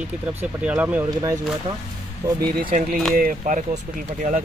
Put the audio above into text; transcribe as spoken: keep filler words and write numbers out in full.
की तरफ से पटियाला में ऑर्गेनाइज हुआ था। तो अभी रिसेंटली ये पार्क हॉस्पिटल पटियाला।